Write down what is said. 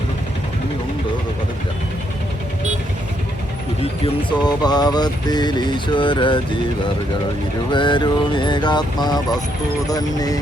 ഭംഗിയുണ്ട്, അത് അതില്ല. ഇരിക്കും സ്വഭാവത്തിൽ ഈശ്വര ജീവർകൾ ഇരുവരും ഏകാത്മാ വസ്തു തന്നെ.